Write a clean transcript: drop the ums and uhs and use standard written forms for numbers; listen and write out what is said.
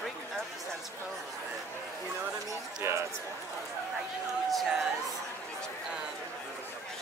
Break up the status quo a little bit. You know what I mean? Yeah. Jazz.